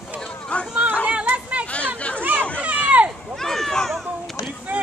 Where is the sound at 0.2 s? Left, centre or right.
Centre.